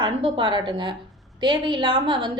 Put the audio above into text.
அன்பு பாராட்டுங்க. தேவையில்லாமல் வந்து.